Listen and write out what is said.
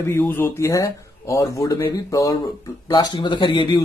भी यूज होती है और वुड में भी, और प्लास्टिक में तो खैर ये भी।